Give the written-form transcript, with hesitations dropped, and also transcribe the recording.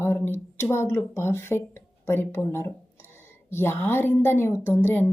ಅವ್ರು ನಿಜವಾಗ್ಲೂ ಪರ್ಫೆಕ್ಟ್, ಪರಿಪೂರ್ಣರು. ಯಾರಿಂದ ನೀವು ತೊಂದರೆ.